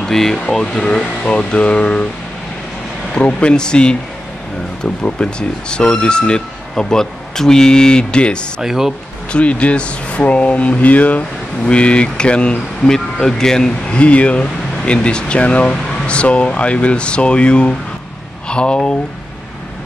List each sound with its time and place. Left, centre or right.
0.0 s speech: centre
3.2 s speech: left
8.5 s speech: centre
9.3 s speech: left